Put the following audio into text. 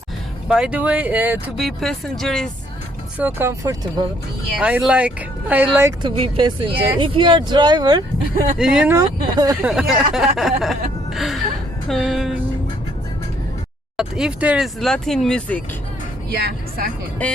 By the way, to be passenger is so comfortable. Yes. I like to be passenger. Yes, If you are driver, you know. But if there is Latin music, Yeah, exactly.